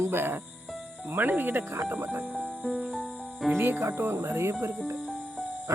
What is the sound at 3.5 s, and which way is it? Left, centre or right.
Speech, right.